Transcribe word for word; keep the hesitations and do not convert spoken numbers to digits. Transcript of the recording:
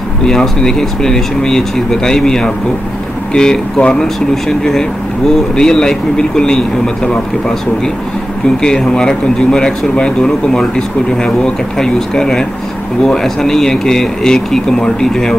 तो यहाँ उसने देखिए एक्सप्लेनेशन में ये चीज़ बताई भी है आपको कि कॉर्नर सोल्यूशन जो है वो रियल लाइफ में बिल्कुल नहीं मतलब आपके पास होगी, क्योंकि हमारा कंज्यूमर एक्स और वाई दोनों कमोडिटीज़ को जो है वो इकट्ठा यूज़ कर रहा है। वो ऐसा नहीं है कि एक ही कमोडिटी जो है।